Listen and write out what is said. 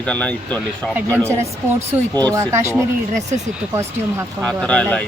ಇದೆಲ್ಲ ಇತ್ತು ಅಲ್ಲಿ ಶಾಪ್ಗಳು. ಅಡ್ವೆಂಚರಸ್ ಸ್ಪೋರ್ಟ್ಸು ಇತ್ತು. Sports ಇತ್ತು. ಕಾಶ್ಮೀರಿ ಡ್ರೆಸ್ಸಸ್ ಇತ್ತು, ಕಾಸ್ಟ್ಯೂಮ್ ಹಾಕೊಂಡು. ಆ ಥರ ಎಲ್ಲ.